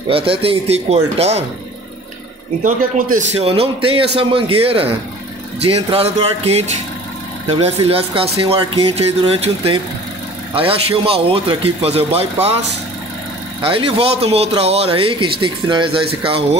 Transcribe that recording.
Eu até tentei cortar. Então o que aconteceu? Não tem essa mangueira de entrada do ar quente. Então ele vai ficar sem o ar quente aí durante um tempo. Aí achei uma outra aqui para fazer o bypass. Aí ele volta uma outra hora aí, que a gente tem que finalizar esse carro.